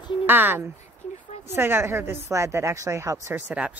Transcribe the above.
So I got her this sled that actually helps her sit up.